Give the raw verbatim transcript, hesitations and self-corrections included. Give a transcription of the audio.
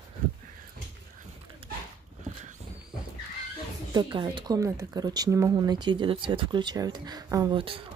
Такая вот комната, короче, не могу найти, где тут свет включают. А вот.